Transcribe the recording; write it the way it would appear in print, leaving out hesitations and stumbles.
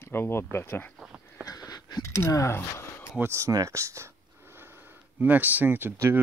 A lot better. Now, what's next? Next thing to do